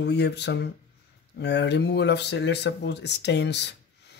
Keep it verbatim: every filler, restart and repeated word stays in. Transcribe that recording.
We have some uh, removal of, say, let's suppose stains.